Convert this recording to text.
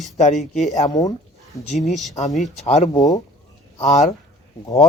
তারিখে এমন জিনিস আমি ছাড়বো আর ঘর।